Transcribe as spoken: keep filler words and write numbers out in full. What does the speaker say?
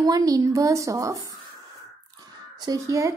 One inverse of, so here.